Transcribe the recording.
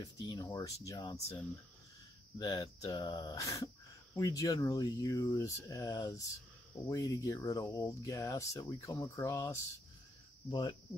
15 horse Johnson that we generally use as a way to get rid of old gas that we come across. But